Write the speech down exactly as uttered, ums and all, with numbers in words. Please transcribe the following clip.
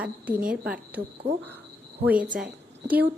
দিনের পার্থক্য হয়ে যায়। কেউ।